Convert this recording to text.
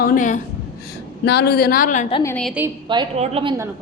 అవునే, 4 దినార్లు అంట. నేనైతే బయట రోడ్ల మీద అనుకున్నాను.